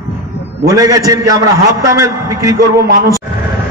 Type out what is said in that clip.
বলে গেছেন কি আমরা হাফ দামে বিক্রি করব মানুষ।